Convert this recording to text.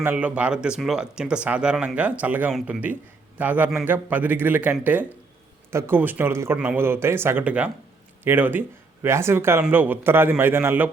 నెలలో భారతదేశంలో అత్యంత సాధారణంగా చల్లగా ఉంటుంది. సాధారణంగా 10 డిగ్రీల కంటే తక్కువ ఉష్ణోగ్రతలు కూడా నమోదవుతాయి సగటుగా. ఏడవది, వేసవి కాలంలో ఉత్తరాది మైదానాల్లో.